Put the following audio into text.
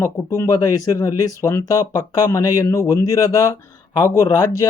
ಕುಟುಂಬದ ಹೆಸರಿನಲ್ಲಿ ಸ್ವಂತ ಪಕ್ಕಾ ಮನೆಯನ್ನು ಹೊಂದಿರದ ಹಾಗೂ ರಾಜ್ಯ.